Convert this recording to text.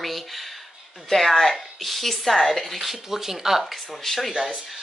Me that he said, and I keep looking up because I want to show you guys.